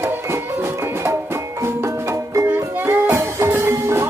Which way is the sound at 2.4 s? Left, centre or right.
Right.